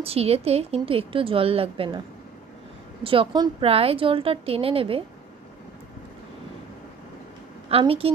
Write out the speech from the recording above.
চিড়েতে কিন্তু একটু জল লাগবে না। যখন প্রায় জলটা টেনে নেবে, আমি কিন্তু।